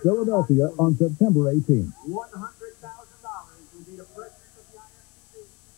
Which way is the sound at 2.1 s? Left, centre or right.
Centre.